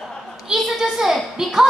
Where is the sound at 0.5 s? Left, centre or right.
Centre.